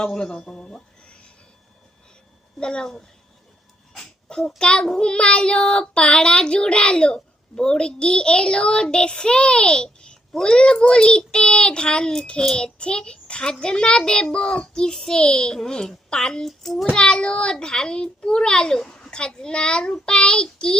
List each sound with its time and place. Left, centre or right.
0.1 s a sound: centre
2.6 s child singing: centre
16.5 s a child's voice: centre
16.9 s child singing: centre